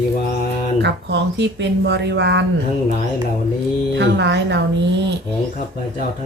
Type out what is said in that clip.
วาร กับของที่เป็นบริวาร ทั้งหลายเหล่านี้ ทั้งหลายเหล่านี้ ของข้าพเจ้าทั้ง